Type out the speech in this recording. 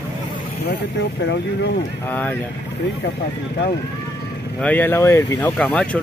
No es que estoy operado de un ojo. Ah, ya. Estoy incapacitado. Ahí al lado del finado Camacho.